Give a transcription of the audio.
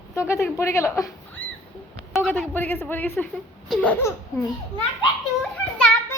নৌকা থেকে পড়ে গেল, নৌকা থেকে পড়ে গেছে, পড়ে গেছে। হুম।